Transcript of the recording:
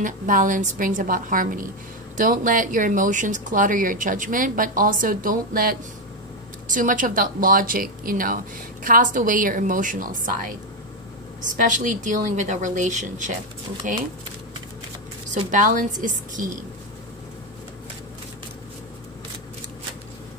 Balance brings about harmony. Don't let your emotions clutter your judgment, but also don't let too much of that logic, cast away your emotional side, especially dealing with a relationship, okay? So balance is key.